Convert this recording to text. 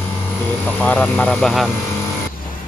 Di Tokoaran Marabahan.